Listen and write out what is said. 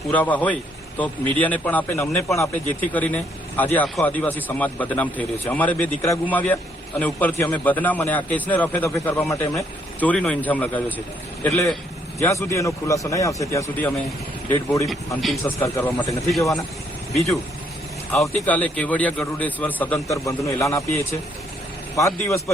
પુરાવા હોય તો મીડિયાને પણ આપે ને અમને પણ આપે, જેથી કરીને આજે આખો આદિવાસી સમાજ બદનામ થઈ રહ્યો છે. અમારે બે દીકરા ગુમાવ્યા અને ઉપરથી અમે બદનામ, અને આ કેસને રફે દફે કરવા માટે એમણે ચોરીનો ઇંજામ લગાવ્યો છે. એટલે જ્યાં સુધી એનો ખુલાસો નહીં આવશે ત્યાં સુધી અમે ડેડ બોડી અંતિમ સંસ્કાર કરવા માટે નથી જવાના. બીજું, આવતીકાલે કેવડિયા ગરુડેશ્વર સદંતર બંધનું એલાન આપીએ છીએ. 5 દિવસ.